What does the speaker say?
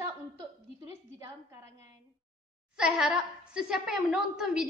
Untuk ditulis di dalam karangan. Saya harap sesiapa yang menonton video